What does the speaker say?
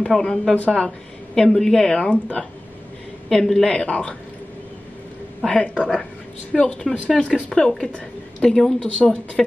På den så här emulgerar inte. Emulerar. Vad heter det? Svårt med svenska språket. Det går inte så tvätta.